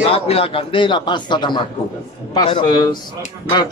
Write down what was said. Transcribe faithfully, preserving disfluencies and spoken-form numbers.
L'Aquila Candela, pasta da Marcone. Pasta.